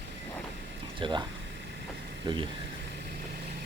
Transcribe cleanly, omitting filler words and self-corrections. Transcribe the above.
제가 여기.